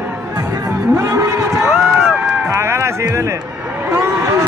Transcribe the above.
Agana sidele.